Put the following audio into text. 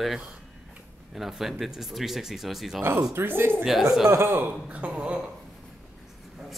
There. And I flipped it. It's 360, so it sees all. Oh, 360? Yeah. So. Oh, come on.